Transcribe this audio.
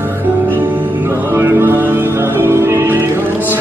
널 만난 뒤로.